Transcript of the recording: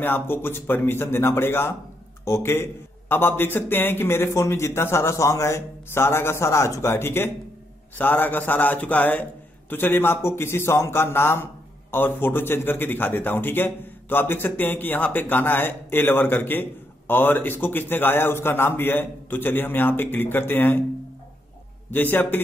में आपको कुछ परमिशन देना पड़ेगा। ओके, अब आप देख सकते हैं कि मेरे फोन में जितना सारा सॉन्ग है सारा का सारा आ चुका है, ठीक है, सारा का सारा आ चुका है। तो चलिए मैं आपको किसी सॉन्ग का नाम और फोटो चेंज करके दिखा देता हूं, ठीक है। तो आप देख सकते हैं कि यहाँ पे गाना है ए लवर करके और इसको किसने गाया है उसका नाम भी है। तो चलिए हम यहाँ पे क्लिक करते हैं। जैसे आप क्लिक